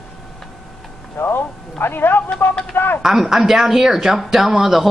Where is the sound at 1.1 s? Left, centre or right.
Left.